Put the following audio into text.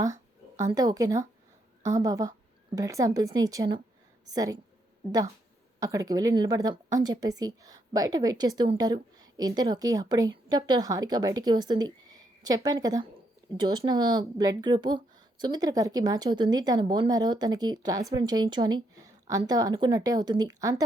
అంతా ఓకేనా? ఆ బావా, బ్లడ్ శాంపిల్స్ని ఇచ్చాను. సరే దా, అక్కడికి వెళ్ళి నిలబడదాం అని చెప్పేసి బయట వెయిట్ చేస్తూ ఉంటారు. ఇంతలోకి అప్పుడే డాక్టర్ హారిక బయటికి వస్తుంది. చెప్పాను కదా, జ్యోత్స్న బ్లడ్ గ్రూపు సుమిత్ర గారికి మ్యాచ్ అవుతుంది, తన బోన్ మ్యారో తనకి ట్రాన్స్ప్లాంట్ చేయించు అని. అంతా అనుకున్నట్టే అవుతుంది. అంత.